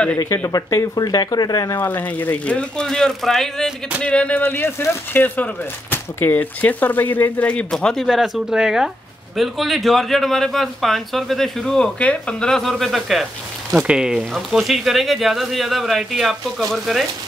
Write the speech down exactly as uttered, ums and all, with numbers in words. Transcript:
ये देखिए दुपट्टे भी फुल डेकोरेट रहने वाले हैं। ये देखिए बिल्कुल जी। और प्राइस रेंज कितनी रहने वाली है? सिर्फ छह सौ रुपए। ओके, छह सौ रुपए की रेंज रहेगी, बहुत ही प्यारा सूट रहेगा। बिल्कुल जी, जॉर्जेट हमारे पास पाँच सौ रुपए से शुरू होके पंद्रह सौ रुपए तक है। ओके, हम कोशिश करेंगे ज्यादा से ज्यादा वैरायटी आपको कवर करें।